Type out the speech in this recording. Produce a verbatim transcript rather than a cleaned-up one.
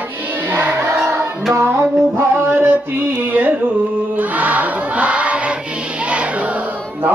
ನಾವು ಭಾರತೀಯರು.